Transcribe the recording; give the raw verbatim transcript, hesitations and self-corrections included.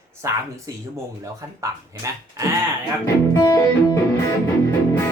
สามถึงสี่ ชั่วโมงอยู่แล้วขั้นต่ำใช่ไหมอ่านะครับ